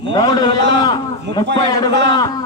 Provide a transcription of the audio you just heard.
3030 అడుగుల.